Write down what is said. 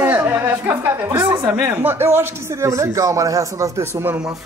Fica. Precisa mesmo? Eu acho que seria legal, mano, a reação das pessoas, mano, uma